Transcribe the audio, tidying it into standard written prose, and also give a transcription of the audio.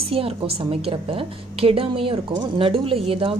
ஈஸியாக இருக்கும் சமைக்கிறப்ப, கெடாமையும் இருக்கும். நடுவில் ஏதாவது